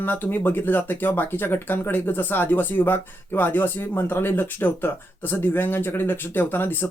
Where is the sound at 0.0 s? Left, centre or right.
Left.